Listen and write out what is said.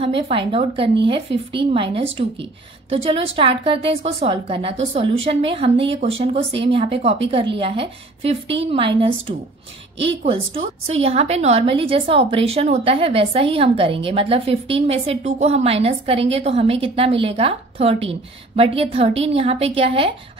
हमें find out करनी है 15 माइनस 2 की। तो चलो स्टार्ट करते हैं इसको सॉल्व करना। तो सॉल्यूशन में हमने ये क्वेश्चन को सेम यहाँ पे कॉपी कर लिया है, 15 minus 2 equals to. सो यहाँ पे नॉर्मली जैसा ऑपरेशन होता है वैसा ही हम करेंगे, मतलब 15 में से 2 को हम माइनस करेंगे तो हमें कितना मिलेगा 13। बट ये 13 यहाँ पे क्या है,